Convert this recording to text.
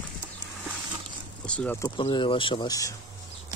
Fasulyeler toplanıyor yavaş yavaş.